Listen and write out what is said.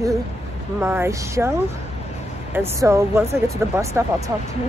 My show. And so once I get to the bus stop, I'll talk to you.